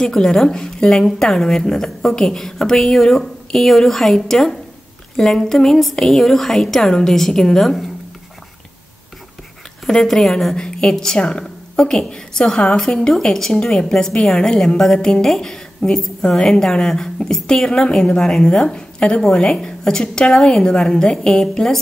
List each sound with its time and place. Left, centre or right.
0.1 s a woman's voice: centre
9.8 s a woman's voice: centre